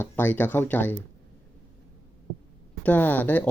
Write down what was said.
ไปจะเข้าใจ ถ้าได้